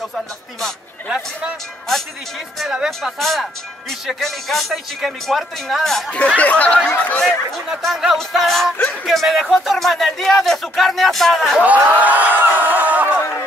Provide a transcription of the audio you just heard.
Causas lástima. ¿Lástima? Así dijiste la vez pasada. Y chequé mi casa y chequé mi cuarto y nada. Solo encontré una tanga usada que me dejó tu hermana el día de su carne asada.